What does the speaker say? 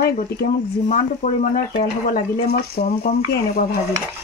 গতিকে মোক যিমানটো পৰিমাণৰ তেল হ'ব লাগিলে মই কম কমকৈ এনেকুৱা ভাজিম।